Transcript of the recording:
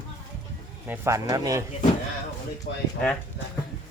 ในฝันนะครับนี่ เฮ็ดนะเขาก็เลยปล่อย นะ